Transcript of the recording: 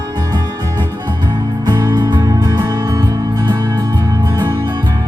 (no speech)